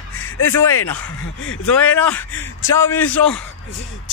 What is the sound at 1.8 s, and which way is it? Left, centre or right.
Speech, centre.